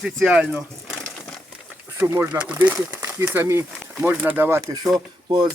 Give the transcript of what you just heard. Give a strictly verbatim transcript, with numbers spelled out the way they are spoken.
Спеціально, що можна ходити, ті самі можна давати що по.